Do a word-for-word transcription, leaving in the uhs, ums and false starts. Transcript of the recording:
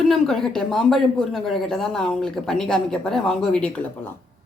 பூர்ணம் கொழுக்கட்டை, மாம்பழம் பூர்ணம் கொழுக்கட்டை தான் நான் உங்களுக்கு பண்ணி காமிக்க போகிறேன். வாங்க வீடியோக்குள்ளே போகலாம்.